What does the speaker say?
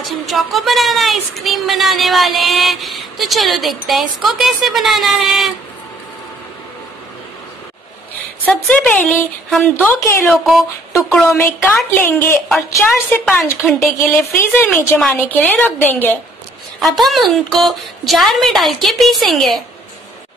हम choco banana ice cream बनाने वाले हैं, तो चलो देखते हैं इसको कैसे बनाना है। सबसे पहले हम 2 केलों को टुकड़ों में काट लेंगे और 4 से 5 घंटे के लिए फ्रीजर में जमाने के लिए रख देंगे। अब हम उनको जार में डाल के पीसेंगे।